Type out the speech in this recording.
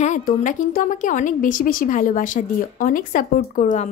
হ্যাঁ, তোমরা কিন্তু আমাকে অনেক বেশি বেশি ভালোবাসা দিও, অনেক সাপোর্ট করো।